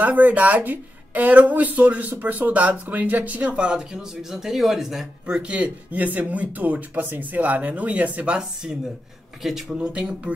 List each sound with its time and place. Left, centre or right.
0.0 s speech: right; by 5.0 s centre
5.2 s speech: centre